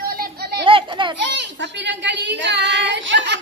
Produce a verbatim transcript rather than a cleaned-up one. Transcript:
Ulit, ulit. Sa pinanggalingan.